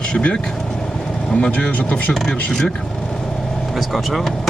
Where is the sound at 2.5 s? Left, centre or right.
Centre.